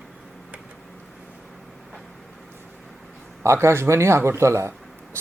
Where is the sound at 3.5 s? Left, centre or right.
Right.